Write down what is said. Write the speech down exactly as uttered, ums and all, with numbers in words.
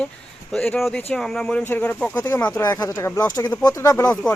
তো এটাও দিচ্ছি আমরা মরিয়ম শাড়ি ঘরের পক্ষ থেকে মাত্র এক হাজার টাকা। ব্লাউজটা কিন্তু প্রত্যেকটা ব্লাউজ।